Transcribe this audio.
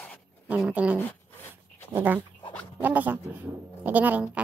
Yan, tingnan nyo. Diba? Ganda siya. Pwede na rin.